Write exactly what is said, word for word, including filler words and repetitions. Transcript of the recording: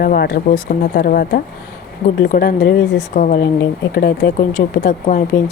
Water పోసుకున్న తర్వాత గుడ్లు కూడా అందులో వేసేసుకోవాలండి. ఇక్కడైతే కొంచెం ఉప్పు తక్కువ అనిపించి.